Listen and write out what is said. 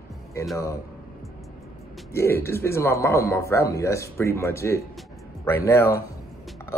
And yeah, just visit my mom and my family. That's pretty much it. Right now,